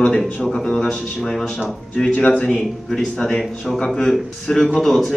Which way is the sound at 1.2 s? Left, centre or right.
Centre.